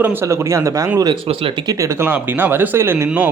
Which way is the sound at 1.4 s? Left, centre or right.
Right.